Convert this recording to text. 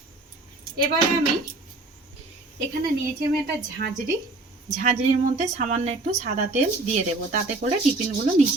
এবারে আমি এখানে নিয়েছি আমি একটা ঝাঁঝরি, ঝাঁঝরির মধ্যে সামান্য একটু সাদা তেল দিয়ে দেবো, তাতে করে টিফিনগুলো নিচে।